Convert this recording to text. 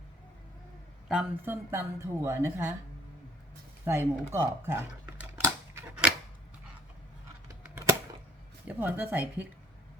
ตำส้มตำถั่วนะคะ ใส่หมูกรอบค่ะ เจ๊พรก็ใส่พริก